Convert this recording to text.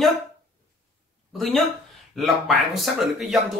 Thứ nhất là bạn phải xác định cái doanh thu.